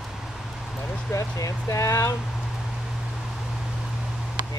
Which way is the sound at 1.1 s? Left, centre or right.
Left.